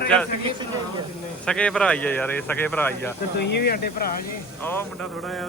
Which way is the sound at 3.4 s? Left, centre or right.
Left.